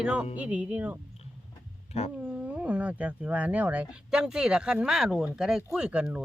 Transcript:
เนาะ อีหลีเด้เนาะ ครับ นอกจากสิว่าแนวใด จั่งซี้ล่ะ คันมาโดนก็ได้คุยกันโด